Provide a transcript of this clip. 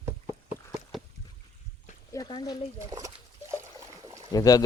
એક આંડો લઈ જાઓ. એક.